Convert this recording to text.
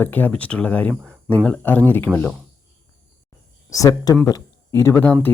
പ്രഖ്യാപിച്ചിട്ടുള്ള കാര്യം നിങ്ങൾ അറിഞ്ഞിരിക്കുമല്ലോ. സെപ്റ്റംബർ 20-ാം.